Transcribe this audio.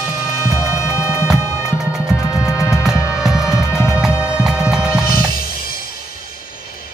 (no speech)